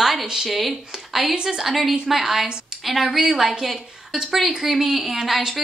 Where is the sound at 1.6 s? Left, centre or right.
Centre.